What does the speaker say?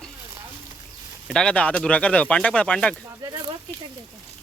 टाक आता, आता दुरा कर, पान टाक, पान टाक. बाबल्याला बघ किती.